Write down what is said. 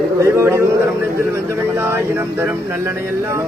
தெய்வ வடிவம் தரும் நெஞ்சில் வஞ்சமில்லா இனம் தரும் நல்லனையெல்லாம்.